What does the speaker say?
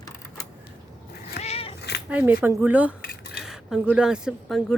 Ay, may panggulo. Panggulo.